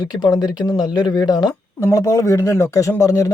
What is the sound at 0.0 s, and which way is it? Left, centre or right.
Speech, left.